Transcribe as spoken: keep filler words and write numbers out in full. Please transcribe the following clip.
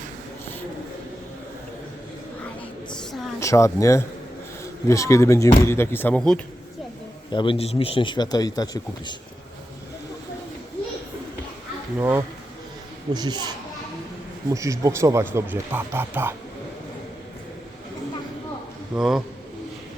Ale co? Czad, nie? Wiesz, kiedy będziemy mieli taki samochód? Kiedy? Jak będziesz mistrzem świata i tacie kupisz. No. Musisz, musisz boksować dobrze. Pa, pa, pa. No.